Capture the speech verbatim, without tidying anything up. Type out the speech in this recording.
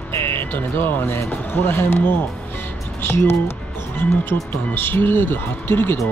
えーとね、ドアはね、ここら辺も一応これもちょっとあのシールだけど貼ってるけど。